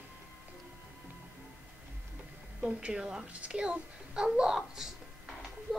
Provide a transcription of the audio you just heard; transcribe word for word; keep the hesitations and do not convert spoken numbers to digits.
Function unlocked. Skills unlocked.